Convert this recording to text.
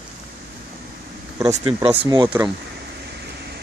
К простым просмотрам.